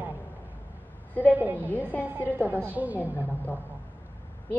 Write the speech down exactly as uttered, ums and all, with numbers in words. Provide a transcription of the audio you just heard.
すべてに優先するとの信念のもと。